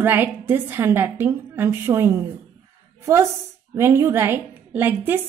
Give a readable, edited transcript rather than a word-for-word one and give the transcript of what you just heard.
Write this handwriting I'm showing you. First, when you write like this.